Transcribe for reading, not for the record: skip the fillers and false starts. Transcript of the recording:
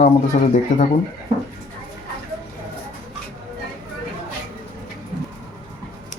আমাদের সাথে দেখতে থাকুন।